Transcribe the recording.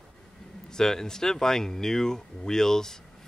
So instead of buying new wheels